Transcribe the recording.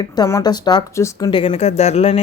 టమాటా stock చూసుకుంటే కనుక ధరలు.